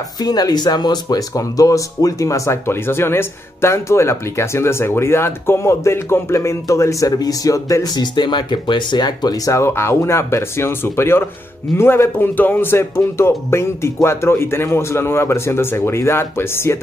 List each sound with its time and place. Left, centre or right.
0.2 s speech: left
1.0 s speech: left
7.9 s speech: left